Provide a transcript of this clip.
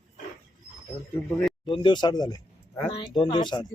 2 दिवस आड झाले. 2 दिवस आड.